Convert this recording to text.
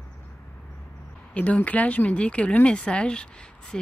Et donc là, je me dis que le message, c'est